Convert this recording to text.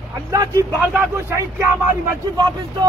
अल्लाह की बारगाह को शहीद किया, हमारी मस्जिद वापस दो।